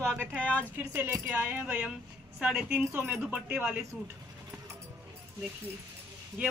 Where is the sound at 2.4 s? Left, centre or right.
Centre.